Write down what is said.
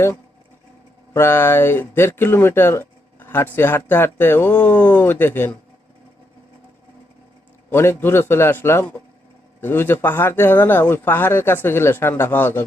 প্রায় 1.5 কিলোমিটার হাঁটছি, হাঁটতে হাঁটতে ও দেখেন অনেক দূরে চলে আসলাম। ওই যে পাহাড় দেখা যায় না, ওই পাহাড়ের কাছে গেলে ঠান্ডা পাওয়া যাবে।